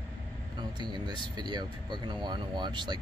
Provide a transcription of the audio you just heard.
I don't think in this video people are gonna want to watch like